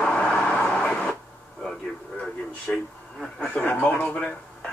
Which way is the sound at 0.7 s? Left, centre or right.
Centre.